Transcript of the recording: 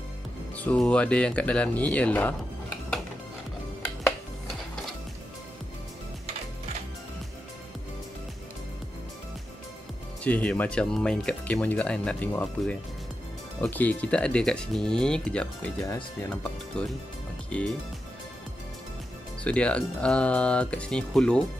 So ada yang kat dalam ni ialah cik, macam main kat Pokemon juga kan, nak tengok apa kan. Okey, kita ada kat sini. Kejap aku adjust biar nampak betul. Okey. So dia kat sini holo.